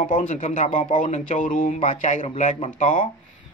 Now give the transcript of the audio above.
ប្អូនសង្ឃឹមថាបងប្អូននឹងចូលរួមបាទចែករំលែកបន្ត។